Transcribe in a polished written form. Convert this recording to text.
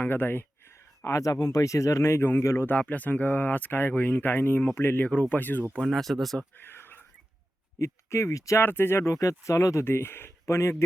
सांगत आहे. आज आपण पैसे जर नाही घेऊन गेलो तर आपल्या संग आज काय होईन काय नाही, मग आपले लेकरं उपाशी झोपण, असं तसं इतके विचार त्याच्या डोक्यात चालत होते. पण एक.